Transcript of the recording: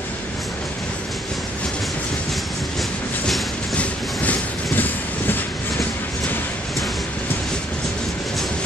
(no speech)